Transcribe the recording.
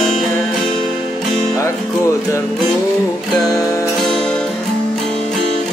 Aku terluka.